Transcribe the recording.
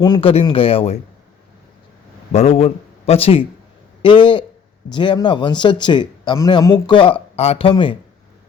પૂન કરીને ગયા હોય, બરાબર. પછી એ જે એમના વંશજ છે, એમને અમુક આઠમે.